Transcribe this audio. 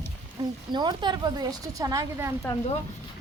ನೋಡ್ತಾ ಇರ್ಬೋದು ಎಷ್ಟು ಚೆನ್ನಾಗಿದೆ ಅಂತಂದು.